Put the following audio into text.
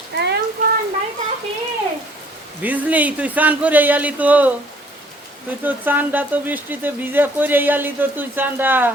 ভিজলি তুই চান করে আলি তো, তুই তো চানটা তো বৃষ্টিতে ভিজে করে আলি তো তুই চানটা।